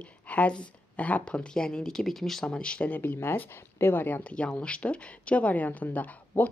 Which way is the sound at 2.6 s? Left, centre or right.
Centre.